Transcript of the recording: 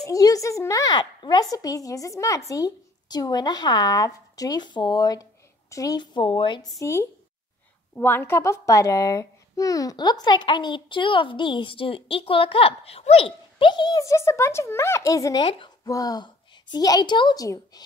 Uses math. Recipes uses math, see? 2.5, 3/4, 3/4, see? 1 cup of butter. Looks like I need 2 of these to equal a cup. Wait, baking is just a bunch of math, isn't it? Whoa. See, I told you.